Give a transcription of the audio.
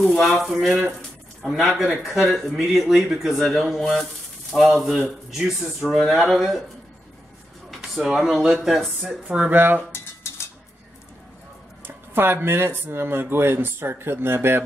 Cool off a minute. I'm not going to cut it immediately because I don't want all the juices to run out of it. So I'm going to let that sit for about 5 minutes, and I'm going to go ahead and start cutting that bad